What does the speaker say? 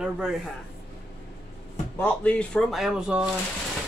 They're very high. Bought these from Amazon.